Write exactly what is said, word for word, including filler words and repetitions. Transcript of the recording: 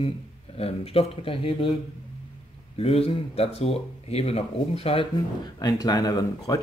Ähm, Stoffdrückerhebel lösen, dazu Hebel nach oben schalten, einen kleineren Kreuz.